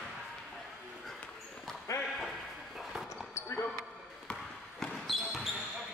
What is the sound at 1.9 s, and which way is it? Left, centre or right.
Ping, left.